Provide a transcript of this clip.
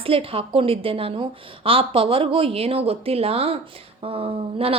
Bracelet ಹಾಕ್ಕೊಂಡಿದ್ದೆ ನಾನು. ಆ ಪವರ್ಗೋ ಏನೋ ಗೊತ್ತಿಲ್ಲ, ನಾನು.